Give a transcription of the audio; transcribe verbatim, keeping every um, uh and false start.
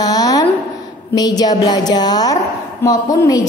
Meja belajar maupun meja.